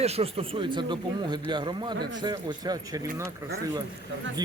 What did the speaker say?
Те, що стосується допомоги для громади, це оця чарівна, красива.